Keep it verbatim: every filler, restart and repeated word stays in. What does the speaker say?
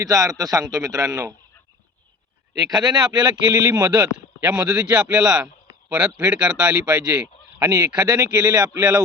चा अर्थ सांगतो मित्रांनो. एखाद्याने आपल्याला केलेली मदत, या मदतीची आपल्याला परतफेड करता आली पाहिजे आणि एखाद्याने केलेले आपल्याला.